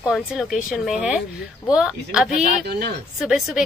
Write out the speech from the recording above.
कौन से लोकेशन में है। वो अभी सुबह सुबह।